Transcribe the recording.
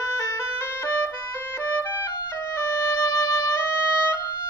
(no speech)